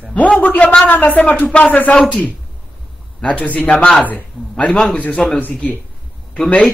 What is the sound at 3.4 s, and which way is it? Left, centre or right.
Speech, left.